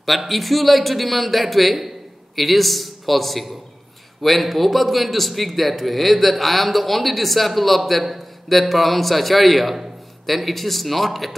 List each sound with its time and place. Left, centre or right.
0.3 s a man's voice: centre